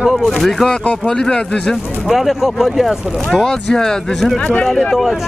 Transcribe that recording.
Rêga qapalî be ez bêjim. Belê qapalî ez xulam. Dawat jî heye ez bêjim. Belê dawat.